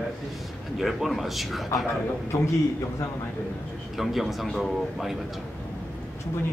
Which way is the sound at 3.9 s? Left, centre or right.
Centre.